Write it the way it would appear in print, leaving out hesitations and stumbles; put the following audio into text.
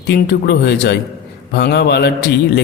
তিন টুকরো হয়ে যায়। ভাঙা বালাটি।